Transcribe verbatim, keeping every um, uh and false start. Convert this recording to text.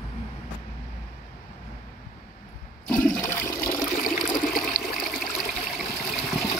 (no speech)